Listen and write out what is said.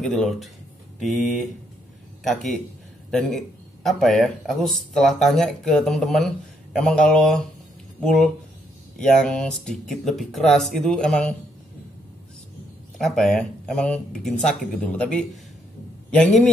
Gitu loh di kaki. Dan apa ya, aku setelah tanya ke teman-teman, emang kalau pull yang sedikit lebih keras itu emang apa ya, emang bikin sakit gitu loh. Tapi yang ini.